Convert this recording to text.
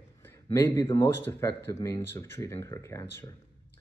may be the most effective means of treating her cancer.